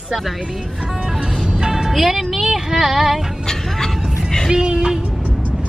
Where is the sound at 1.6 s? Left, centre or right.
Right.